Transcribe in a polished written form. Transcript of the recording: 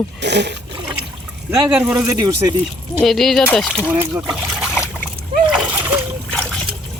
জায়গার পরে যেটি উঠছে এটি এটি যথেষ্ট। অনেক যথেষ্ট।